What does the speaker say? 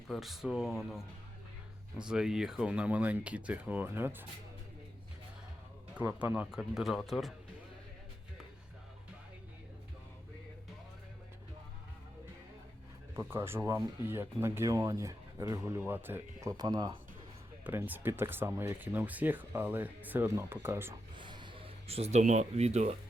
Персону. Заїхав на маленький техогляд. Клапана карбюратор. Покажу вам, як на Геоні регулювати клапана. В принципі, так само, як і на всіх, але все одно покажу. Щось давно відео.